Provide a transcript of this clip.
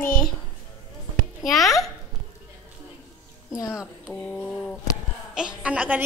Nih. Nyapu. Anak gadis.